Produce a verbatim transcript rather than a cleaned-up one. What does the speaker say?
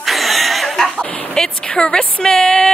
It's Christmas!